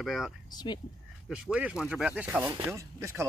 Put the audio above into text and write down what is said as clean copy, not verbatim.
About Sweet. The sweetest ones are about this colour. Look, Jules. This colour.